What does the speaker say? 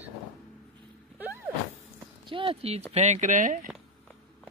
क्या चीज फेंक रहे हैं?